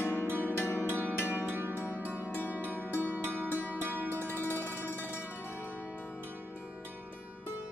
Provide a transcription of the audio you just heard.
(no speech)